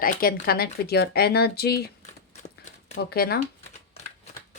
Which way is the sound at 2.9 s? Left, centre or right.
Left.